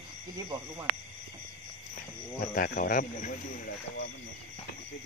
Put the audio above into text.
กินดิบบ่ลูกมา มาตากเขานะครับ